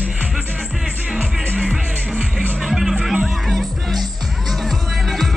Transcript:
We zijn steeds hier op je TV. Ik ga mijn middelvinger op op stage. Ik heb een vallen in de club.